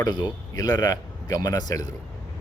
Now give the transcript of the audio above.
ಪಡೆದು ಎಲ್ಲರ ಗಮನ ಸೆಳೆದರು.